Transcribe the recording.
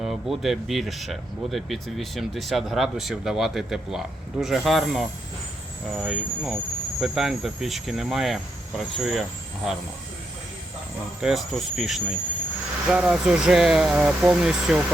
Буде більше, буде під 80 градусів давати тепла. Дуже гарно, ну, питань до пічки немає, працює гарно. Тест успішний. Зараз уже повністю.